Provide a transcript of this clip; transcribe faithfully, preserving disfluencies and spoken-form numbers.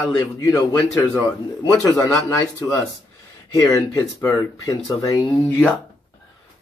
I live, you know, winters are winters are not nice to us here in Pittsburgh, Pennsylvania.